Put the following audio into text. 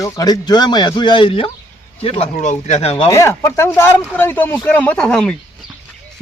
ઘડીક જોયે માં હજુ આવી રહી એમ. કેટલા થોડા ઉતર્યા છે આમ વાવ. હે, પણ તમે તો આરામ કરાવી તો હું કરમ મથા સામે.